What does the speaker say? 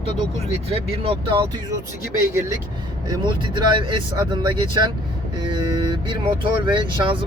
9 litre 1.632 beygirlik Multidrive S adında geçen bir motor ve şanzıman.